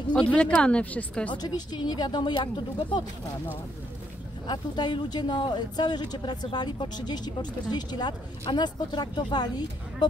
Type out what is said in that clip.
Odwlekane wszystko jest. Oczywiście i nie wiadomo, jak to długo potrwa, no. A tutaj ludzie no, całe życie pracowali po 30, po 40 lat, a nas potraktowali po